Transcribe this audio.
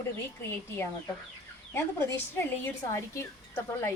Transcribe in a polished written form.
Recreate ചെയ്യാൻ കേട്ടോ. ഞാനത് പ്രതീക്ഷിച്ചിട്ടല്ലേ ഈ ഒരു സാരിക്ക് ഇത്രത്തോളം.